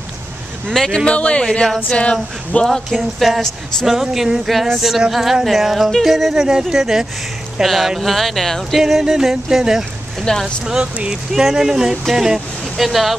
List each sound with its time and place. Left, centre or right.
0.7 s speech: centre
1.0 s speech: left
3.0 s speech: centre
8.8 s speech: centre
10.3 s speech: centre
10.6 s speech: centre